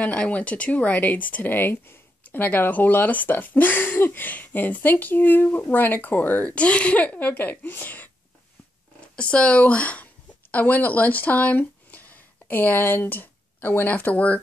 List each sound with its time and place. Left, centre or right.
0.0 s speech: left
9.1 s speech: centre